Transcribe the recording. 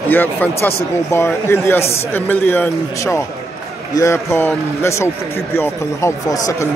Yeah, fantastic goal by Ilias Emilian Cha. Yep, let's hope QPR can hunt for a second.